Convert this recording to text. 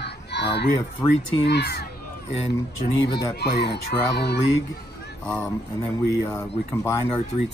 We have three teams in Geneva that play in a travel league, and then we combined our three.